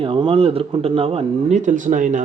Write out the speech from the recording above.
అవమానాలు ఎదుర్కొంటున్నావో అన్నీ తెలుసు నాయన.